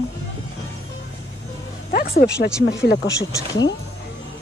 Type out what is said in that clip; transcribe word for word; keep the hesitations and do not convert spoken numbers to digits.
Tak sobie przelecimy chwilę koszyczki.